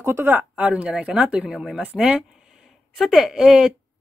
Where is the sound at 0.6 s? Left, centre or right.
Right.